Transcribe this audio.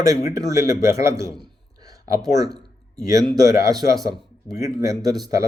വീട്ടിനുള്ളിലെ ബഹളം തീർന്നു. അപ്പോൾ എന്തൊരാശ്വാസം! വീടിന് എന്തൊരു സ്ഥല.